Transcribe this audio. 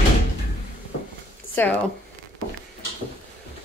So.